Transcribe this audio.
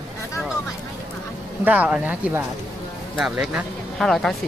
ดาบอันนี้กี่บาท ดาบเล็กนะ 590